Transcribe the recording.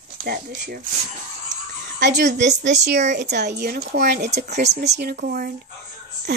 That this year. I drew this this year. It's a unicorn. It's a Christmas unicorn.